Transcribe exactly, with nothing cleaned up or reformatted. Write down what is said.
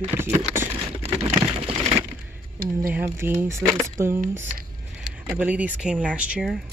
Cute. And then they have these little spoons. I believe these came last year.